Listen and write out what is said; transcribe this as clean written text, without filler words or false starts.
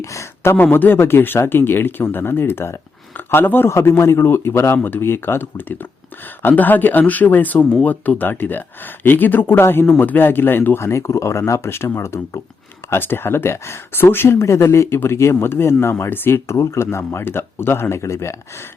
ತಮ್ಮ ಮದುವೆ ಬಗ್ಗೆ ಶಾಕಿಂಗ್ ಹೇಳಿಕೆಯೊಂದನ್ನು ನೀಡಿದ್ದಾರೆ. ಹಲವಾರು ಅಭಿಮಾನಿಗಳು ಇವರ ಮದುವೆಗೆ ಕಾದು ಕುಳಿತಿದ್ರು. ಅಂದಹಾಗೆ ಅನುಶ್ರೀ ವಯಸ್ಸು 30 ದಾಟಿದೆ. ಹೇಗಿದ್ರೂ ಕೂಡ ಇನ್ನೂ ಮದುವೆ ಆಗಿಲ್ಲ ಎಂದು ಅನೇಕರು ಅವರನ್ನ ಪ್ರಶ್ನೆ ಮಾಡೋದುಂಟು. ಅಷ್ಟೇ ಅಲ್ಲದೆ ಸೋಷಿಯಲ್ ಮೀಡಿಯಾದಲ್ಲಿ ಇವರಿಗೆ ಮದುವೆಯನ್ನ ಮಾಡಿಸಿ ಟ್ರೋಲ್ಗಳನ್ನ ಮಾಡಿದ ಉದಾಹರಣೆಗಳಿವೆ.